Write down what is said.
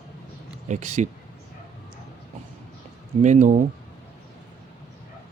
Exit. Menu.